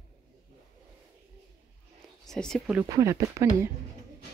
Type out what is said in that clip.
Celle-ci, pour le coup, elle a pas de poignée.